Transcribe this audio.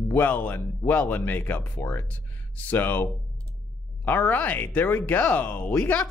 well and make up for it. So, all right, there we go. We got